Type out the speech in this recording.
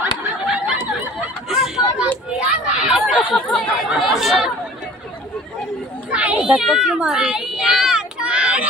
धक्का क्यों मार रही?